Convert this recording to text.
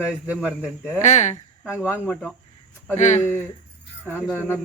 இது மருந்துன்ட்டு. நாங்கள் வாங்க மாட்டோம். அது அந்த.